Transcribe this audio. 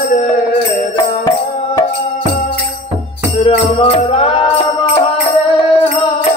Hare Rama, Rama Rama, Hare.